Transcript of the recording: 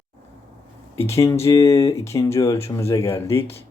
İkinci ölçümüze geldik.